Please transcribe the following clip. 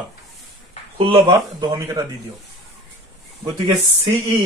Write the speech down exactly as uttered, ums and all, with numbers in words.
ষোল্ল বাৰ দশমিক এটা দি দিয়ক। গতিকে চি ই।